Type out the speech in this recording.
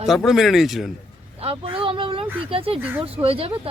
তারপরে মেনে নিয়েছিলেন? তারপরেও আমরা বললাম ঠিক আছে, ডিভোর্স হয়ে যাবে।